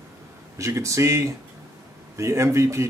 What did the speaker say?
As you can see, the MVP